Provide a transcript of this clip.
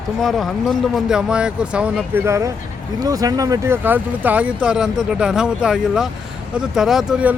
ಸುಮಾರು 11 ಮಂದಿ ಅಮಾಯಕರು ಸಾವನ್ನಪ್ಪಿದ್ದಾರೆ. ಇಲ್ಲೂ ಸಣ್ಣ ಮಟ್ಟಿಗೆ ಕಾಲು ತುಳಿತ ಆಗಿತ್ತು, ಆದರೆ ಅಂಥ ದೊಡ್ಡ ಅನಾಹುತ ಆಗಿಲ್ಲ. ಅದು ತರಾತುರಿಯಲ್ಲಿ.